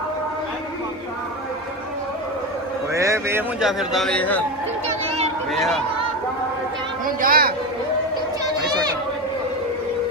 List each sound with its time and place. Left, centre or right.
2.9 s a man's voice: centre
4.9 s a sound: right
7.2 s speech: right